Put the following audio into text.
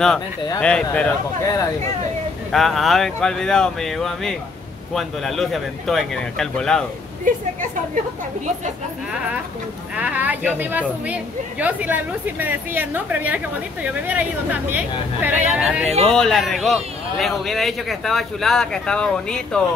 No, ey, pero coquera, dijo usted. Ah, ¿saben cuál video me llegó a mí? Cuando la luz se aventó en aquel volado. Dice que salió también. Ajá, yo me iba a subir. Yo si la Lucy me decía, no, pero mira qué bonito, yo me hubiera ido también. Ajá. Pero ya la regó, la regó. Les hubiera dicho que estaba chulada, que estaba bonito.